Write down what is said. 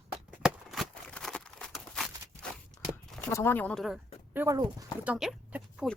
제가 정한이 원어들을 일괄로 6.1, 태포.